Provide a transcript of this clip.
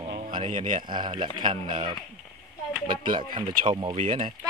អានេះលក្ខខណ្ឌប្រឈមមកវាណា។